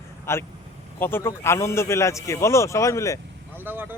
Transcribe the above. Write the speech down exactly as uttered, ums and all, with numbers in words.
আর কতটুকু আনন্দ পেলে আজকে বলো সবাই মিলে।